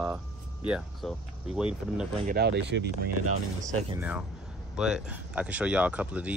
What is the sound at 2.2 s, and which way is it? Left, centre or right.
Speech, right.